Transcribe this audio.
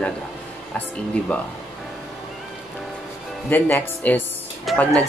As in, di ba? Then next is, pag nag